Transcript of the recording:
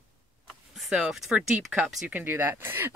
So for deep cups, you can do that.